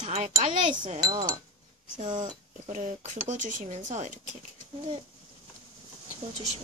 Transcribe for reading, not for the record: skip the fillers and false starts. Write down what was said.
다 아래 깔려 있어요. 그래서 이거를 긁어주시면서 이렇게 흔들 집어주시면.